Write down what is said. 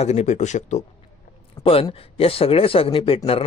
अग्नी पेटू शकतो. पण या सगळ्याच अग्नी पेटणार.